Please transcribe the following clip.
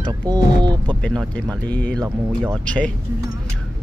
Cho bố bố bên nó chỉ mà đi là mua giò chế.